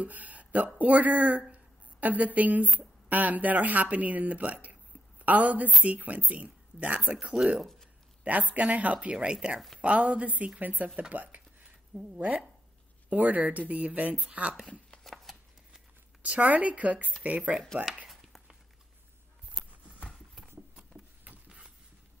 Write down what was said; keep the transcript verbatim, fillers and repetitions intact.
The order of the things um, that are happening in the book. Follow the sequencing. That's a clue. That's gonna help you right there. Follow the sequence of the book. What order do the events happen? Charlie Cook's favorite book.